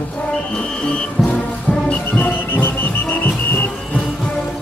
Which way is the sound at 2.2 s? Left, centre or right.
Left.